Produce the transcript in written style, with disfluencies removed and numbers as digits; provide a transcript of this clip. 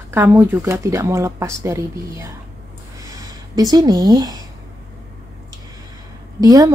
Kamu juga tidak mau lepas dari dia. Di sini dia.